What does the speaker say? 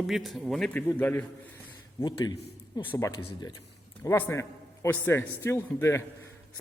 Обід, вони підуть далі в утиль. Ну, собаки з'їдять. Власне, ось це стіл, де